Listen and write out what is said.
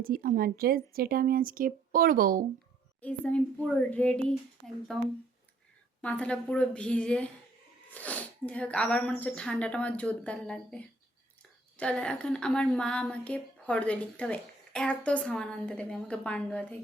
আমার ড্রেস যেটা আমি আজকে পরবো। এই আমি পুরো রেডি, একদম মাথাটা পুরো ভিজে। যাই হোক, আবার মনে হচ্ছে ঠান্ডাটা আমার জোরদার লাগবে। চলো এখন আমার মা আমাকে ফর্দ লিখতে হবে, এত সামান আনতে দেবে আমাকে পান্ডুয়া থেকে।